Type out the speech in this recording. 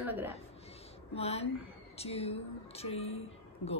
लग रहा है। 1 2 3 go.